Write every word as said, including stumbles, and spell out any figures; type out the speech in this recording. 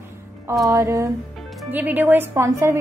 और ये वीडियो कोई स्पॉन्सर।